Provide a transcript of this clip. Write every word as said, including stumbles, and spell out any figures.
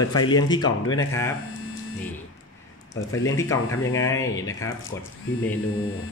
ปิดไฟเลี้ยงที่กล่องด้วยนะครับ นี่ เปิดไฟเลี้ยงที่กล่องทำยังไงนะครับ กดที่เมนู